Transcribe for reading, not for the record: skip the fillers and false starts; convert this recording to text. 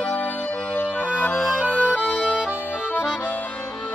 (no speech)